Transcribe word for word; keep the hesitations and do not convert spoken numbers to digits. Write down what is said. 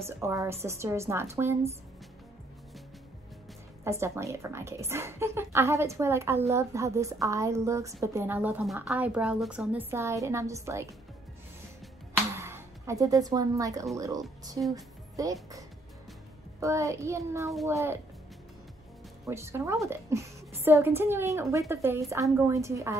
Are sisters, not twins. That's definitely it for my case. I have it to where like I love how this eye looks, but then I love how my eyebrow looks on this side, and I'm just like, I did this one like a little too thick, but you know what? We're just gonna roll with it. So continuing with the face, I'm going to add